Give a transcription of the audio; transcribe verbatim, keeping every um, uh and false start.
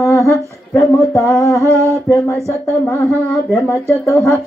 प्रमोताः प्रमसतमः ब्रह्मचतुः।